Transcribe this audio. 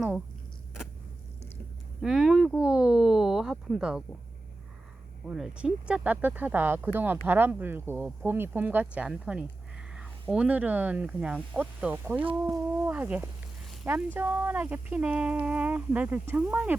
어이구, 하품도 하고. 오늘 진짜 따뜻하다. 그동안 바람 불고 봄이 봄 같지 않더니 오늘은 그냥 꽃도 고요하게 얌전하게 피네. 너희들 정말.